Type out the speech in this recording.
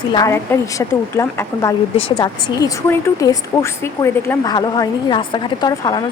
আর একটা রিক্সাতে উঠলাম, এখন বাড়ির উদ্দেশ্যে যাচ্ছি। কিছুক্ষণ একটু টেস্ট করছি, করে দেখলাম ভালো হয়নি। রাস্তাঘাটে তো আর ফালানো।